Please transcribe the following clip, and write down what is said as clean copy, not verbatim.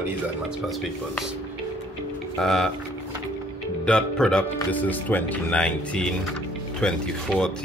These are Maths past papers. Dot product, this is 2019, 2014.